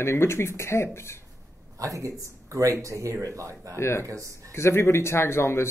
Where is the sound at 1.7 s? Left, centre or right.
Right.